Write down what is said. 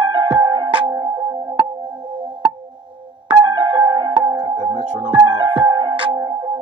Cut that metronome off.